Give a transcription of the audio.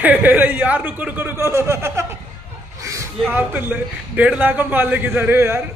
अरे यार रुको रुको रुको, आप तो 1.5 लाख का माल लेके जा रहे हो यार।